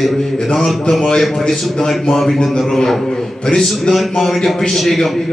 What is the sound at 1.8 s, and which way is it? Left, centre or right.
A man's voice, centre.